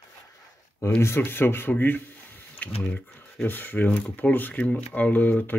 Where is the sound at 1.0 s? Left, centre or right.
Left.